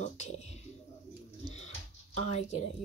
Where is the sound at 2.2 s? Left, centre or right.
Left.